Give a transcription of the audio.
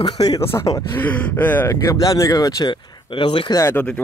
Это самое, граблями, короче, разрыхляет вот эти.